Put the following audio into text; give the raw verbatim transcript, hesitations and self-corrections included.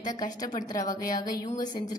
கஷ்டப்படுத்துற வகையாக இவங்க செஞ்சிருக்க.